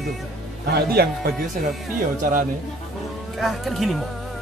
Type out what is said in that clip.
Nah, itu yang bagi saya, piye carane? Ah, kan gini, Mo.